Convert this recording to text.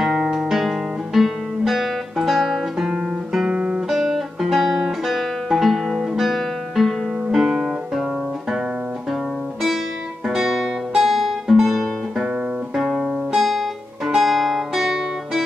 (no speech)